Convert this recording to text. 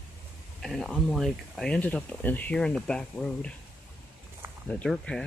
And I'm like, I ended up in here in the back road, the dirt path.